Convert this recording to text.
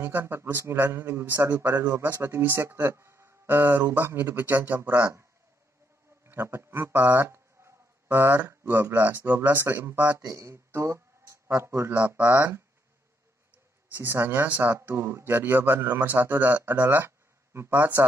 Ini kan 49 ini lebih besar daripada 12, berarti bisa kita rubah menjadi pecahan campuran. Dapat 4 per 12. 12 kali 4 yaitu 48. Sisanya 1. Jadi jawaban nomor 1 adalah 4